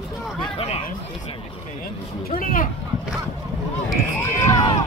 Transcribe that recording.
Come on. Turn it up.